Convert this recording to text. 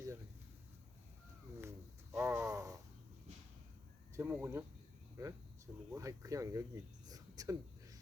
아, 제목은요? 예? 제목은? 아니 그냥 여기 석천.